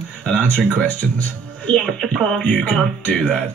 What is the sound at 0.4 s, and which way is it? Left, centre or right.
Speech, left.